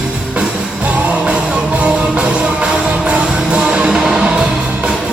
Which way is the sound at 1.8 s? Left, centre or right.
Right.